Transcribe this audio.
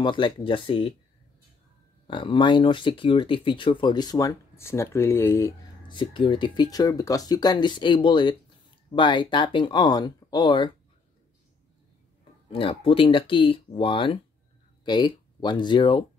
Somewhat like just a minor security feature for this one. It's not really a security feature because you can disable it by tapping on or putting the key 1, okay, 1 0.